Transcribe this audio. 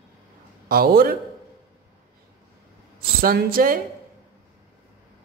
और संजय।